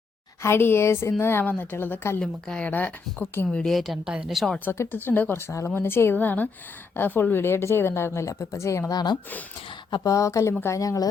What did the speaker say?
Hi dears, ഇന്ന് ഞാൻ വന്നിട്ടുള്ളത് കല്ലുമ്മക്കായയുടെ കുക്കിംഗ് വീഡിയോ ആയിട്ടാണ് കേട്ടോ. അതിന്റെ ഷോർട്സൊക്കെ ഇട്ടിട്ടുണ്ട്, കുറച്ച് നാൾ മുന്നേ ചെയ്തതാണ്. ഫുൾ വീഡിയോ ആയിട്ട് ചെയ്തിട്ടുണ്ടായിരുന്നില്ല, അപ്പോൾ ഇപ്പോൾ ചെയ്യണതാണ്. അപ്പോൾ കല്ലുമ്മക്കായ ഞങ്ങൾ